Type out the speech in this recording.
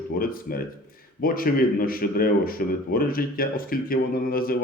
Творить смерть. Бо очевидно, що древо, що не творить життя, оскільки воно не називається.